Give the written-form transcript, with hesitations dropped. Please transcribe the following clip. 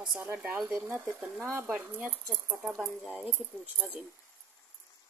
मसाला डाल देब ना तो इतना बढ़िया चटपटा बन जाए कि पूछा जिन।